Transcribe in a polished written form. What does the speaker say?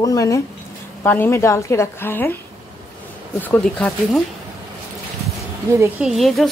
मैंने पानी में डाल के रखा है, उसको दिखाती हूँ। ये देखिए, ये जो